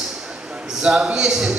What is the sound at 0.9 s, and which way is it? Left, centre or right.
Speech, centre.